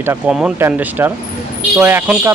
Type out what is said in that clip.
এটা common transistor. তো এখনকার